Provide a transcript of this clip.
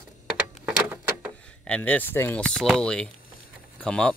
And this thing will slowly come up.